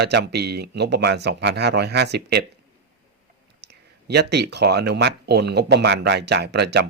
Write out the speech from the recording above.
ประจำปีงบประมาณ 2551 ญัตติขออนุมัติโอนงบประมาณรายจ่ายประจำ